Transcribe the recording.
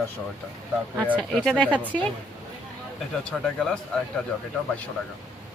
এটা। তারপরে আচ্ছা, এটা দেখাচ্ছি। এটা 6টা গ্লাস আর একটা জগ, এটা 2200 টাকা।